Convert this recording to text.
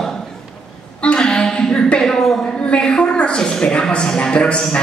Pero mejor nos esperamos a la próxima.